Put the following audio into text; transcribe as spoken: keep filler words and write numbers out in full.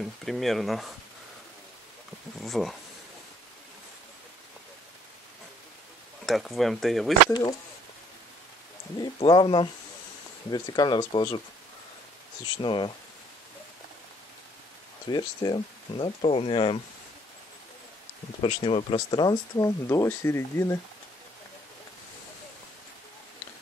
Примерно в так, в эм тэ я выставил. И плавно, вертикально расположив свечное отверстие, наполняем поршневое пространство до середины.